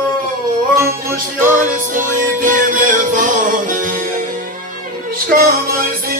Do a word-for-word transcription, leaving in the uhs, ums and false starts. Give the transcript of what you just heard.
Kush fjalë s'mujti me thonë, shka.